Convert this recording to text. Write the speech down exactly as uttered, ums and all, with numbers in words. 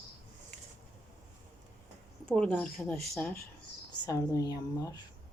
Burada arkadaşlar sardunyam var.